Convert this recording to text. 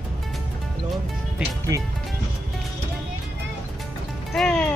टिक्की।